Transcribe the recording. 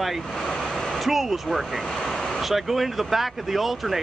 My tool was working. So I go into the back of the alternator.